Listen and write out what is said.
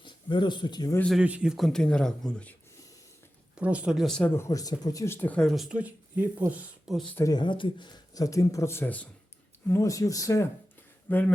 Виростуть і визріють, і в контейнерах будуть. Просто для себе хочеться потішити, хай ростуть і спостерігати за тим процесом. Ну ось і все. Вельми.